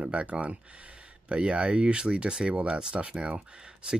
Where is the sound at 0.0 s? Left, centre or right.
Right.